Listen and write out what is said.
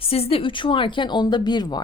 Sizde 3 varken onda 1 var.